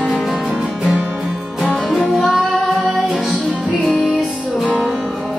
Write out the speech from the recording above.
I don't know why it should be so hard.